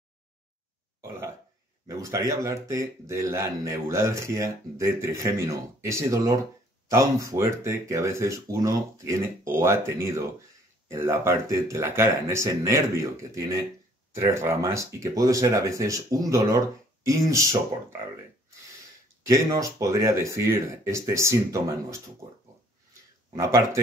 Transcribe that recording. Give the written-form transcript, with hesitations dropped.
Hola, me gustaría hablarte de la neuralgia de trigémino, ese dolor tan fuerte que a veces uno tiene o ha tenido en la parte de la cara, en ese nervio que tiene tres ramas y que puede ser a veces un dolor insoportable. ¿Qué nos podría decir este síntoma en nuestro cuerpo? Una parte